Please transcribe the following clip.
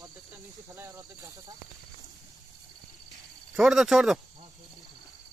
छोड़ दो, छोड़ दो।